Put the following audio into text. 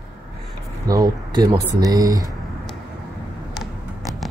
直ってますね。